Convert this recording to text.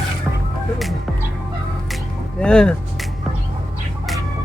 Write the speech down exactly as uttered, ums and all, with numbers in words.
Yeah.